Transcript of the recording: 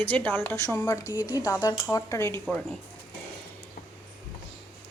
যে ডালটা সোমবার দিয়ে দিই, দাদার খাবারটা রেডি করে নিই।